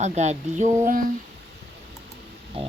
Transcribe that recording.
Agad yung